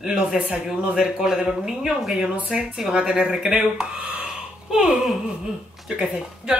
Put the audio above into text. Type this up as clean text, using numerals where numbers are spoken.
Los desayunos del cole de los niños, aunque yo no sé si van a tener recreo. Yo qué sé. Yo